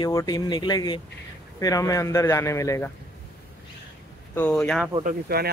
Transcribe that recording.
वो टीम निकलेगी फिर हमें अंदर जाने मिलेगा। तो यहाँ फोटो खिंचवाने।